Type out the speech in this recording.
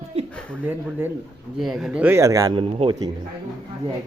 พูดเล่นพูดเล่นแย่กันเล่น เฮ้ยอาการมันโมโหจริง แย่